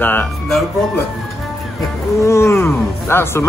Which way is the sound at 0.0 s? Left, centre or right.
Centre.